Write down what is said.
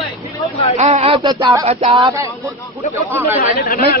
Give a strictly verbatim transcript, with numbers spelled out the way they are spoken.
อ่าอาจะจับอาจับ คุณเกี่ยวข้องอะไรไหม ไม่